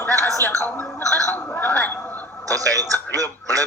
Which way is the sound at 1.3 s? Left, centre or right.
Left.